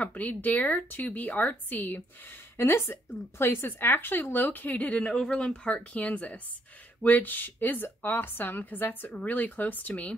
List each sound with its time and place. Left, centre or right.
0.0 s speech: left
2.5 s speech: left
5.1 s speech: centre